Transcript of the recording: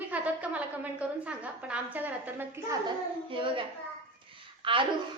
तुम्ही खातात का मला कमेंट करून सांगा, पण आमच्या घरात तर नक्की खातात. हे बघा आरू.